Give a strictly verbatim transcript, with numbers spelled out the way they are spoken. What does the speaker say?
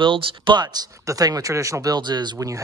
Builds. But the thing with traditional builds is when you